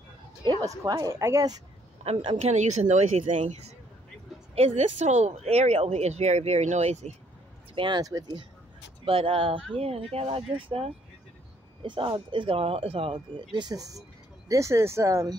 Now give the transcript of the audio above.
It was quiet. I guess I'm kind of used to noisy things. Is this whole area over here is very, very noisy, to be honest with you. But yeah, they got a lot of good stuff. It's all good. This is.